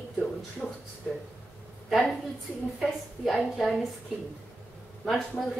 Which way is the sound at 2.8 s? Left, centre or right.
Centre.